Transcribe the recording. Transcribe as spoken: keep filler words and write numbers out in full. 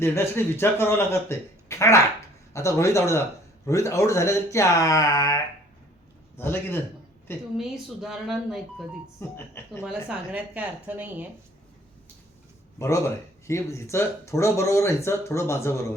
देण्यासाठी विचार करावा लागत नाही. खडाक. आता रोहित आउट झाला, रोहित आउट झाल्या तर क्या झालं की नाही ते. तुम्ही सुधारणार नाहीत कधीच. तुम्हाला सांगण्यात काय अर्थ नाहीये. बरोबर आहे. ही हिचं थोडं बरोबर आहे, हिचं थोडं माझं बरोबर.